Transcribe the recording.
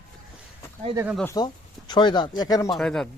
এই দেখেন দোস্ত, 6 দাঁত, একের মাল। 6 দাঁত।